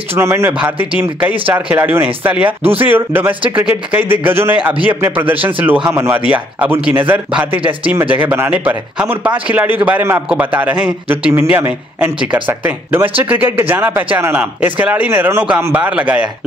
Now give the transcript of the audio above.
इस टूर्नामेंट में भारतीय टीम के कई स्टार खिलाड़ियों ने हिस्सा लिया। दूसरी ओर डोमेस्टिक क्रिकेट के कई दिग्गजों ने अभी अपने प्रदर्शन से लोहा मनवा दिया है। अब उनकी नजर भारतीय टेस्ट टीम में जगह बनाने पर है। हम उन 5 खिलाड़ियों के बारे में आपको बता रहे हैं जो टीम इंडिया में एंट्री कर सकते हैं। डोमेस्टिक क्रिकेट के जाना पहचाना नाम, इस खिलाड़ी ने रनों का अंबार लगाया है।